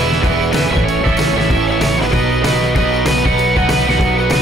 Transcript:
(no speech)